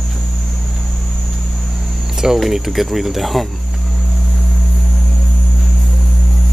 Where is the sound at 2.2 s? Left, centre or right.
Centre.